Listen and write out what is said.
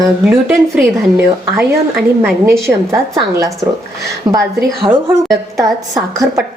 Gluten free धान्य, iron आणि मॅग्नेशियमचा चांगला स्रोत. बाजरी हळूहळू रक्तात साखर.